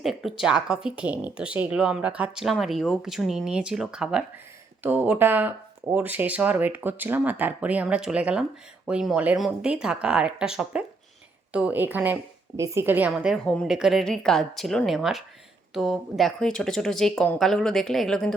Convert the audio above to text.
একটু চা কফি খেয়ে নিই। তো সেইগুলো আমরা খাচ্ছিলাম, আর রিও কিছু নিয়ে নিয়েছিল খাবার। তো ওটা ওর শেষ হওয়ার ওয়েট করছিলাম, আর তারপরেই আমরা চলে গেলাম ওই মলের মধ্যেই থাকা আরেকটা শপে। তো এখানে বেসিক্যালি আমাদের হোম ডেকোরেরই কাজ ছিল নেওয়ার। তো দেখো এই ছোটো ছোটো যেই কঙ্কালগুলো দেখলে, এগুলো কিন্তু।